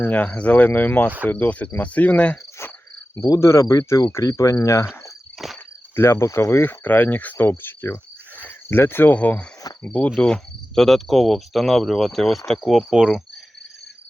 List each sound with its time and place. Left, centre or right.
0.0 s speech: left
1.3 s insect: centre
2.6 s insect: left
3.4 s speech: left
4.1 s cricket: left
4.6 s speech: left
5.4 s insect: centre
6.0 s speech: left; by 10.1 s centre
10.2 s cricket: centre